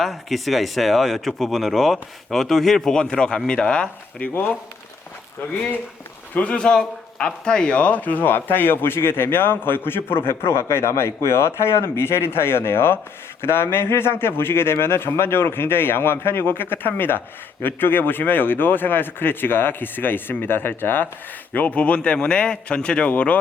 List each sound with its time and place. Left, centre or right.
0.0 s speech: centre
4.2 s speech: left
6.3 s speech: left
6.7 s a man's voice: centre; by 21.1 s left
21.5 s speech: left